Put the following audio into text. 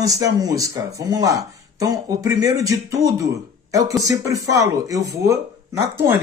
Lance da música. Vamos lá. Então, o primeiro de tudo é o que eu sempre falo, eu vou na tônica.